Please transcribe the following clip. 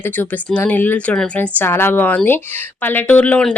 చూపిస్తున్నాను. ఇల్లు చూడండి ఫ్రెండ్స్, చాలా బాగుంది. పల్లెటూరులో.